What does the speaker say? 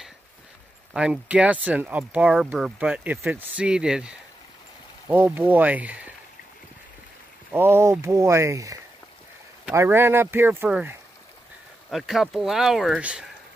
I'm guessing a barber, but if it's seeded, oh boy. Oh boy. I ran up here for a couple hours.